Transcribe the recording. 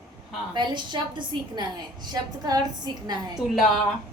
हाँ। पहले शब्द सीखना है, शब्द का अर्थ सीखना है। तुला।